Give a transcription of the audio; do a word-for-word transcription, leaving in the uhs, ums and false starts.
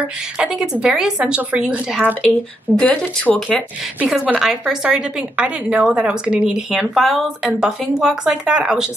I think it's very essential for you to have a good toolkit because when I first started dipping, I didn't know that I was going to need hand files and buffing blocks like that. I was just